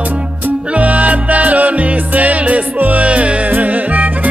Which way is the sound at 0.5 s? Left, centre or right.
Right.